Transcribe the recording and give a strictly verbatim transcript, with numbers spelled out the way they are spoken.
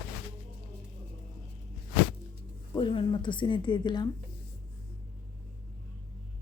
পরিমাণ মতো চিনি দিয়ে দিলাম।